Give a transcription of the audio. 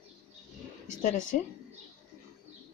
इस तरह से।